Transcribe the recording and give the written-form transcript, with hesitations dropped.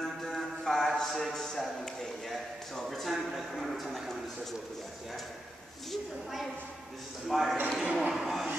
5, 6, 7, 8, yeah? So pretend like I'm gonna pretend like I'm in a circle with you guys, yeah? This is a fire. This is a fire. Yeah, give me one.